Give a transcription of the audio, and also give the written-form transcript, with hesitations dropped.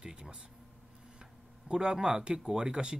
ていきます。これはまあ結構わりかし。